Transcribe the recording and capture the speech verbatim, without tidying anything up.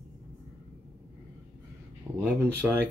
eleven cycles.